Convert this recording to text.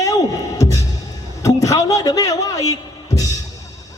ร็ว ถุงเท้าเลอะเดี๋ยวแม่ว่าอีก